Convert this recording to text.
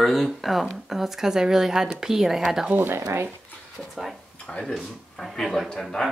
Really? Oh, well, it's because I really had to pee and I had to hold it, right? That's why. I didn't. I peed like 10 times.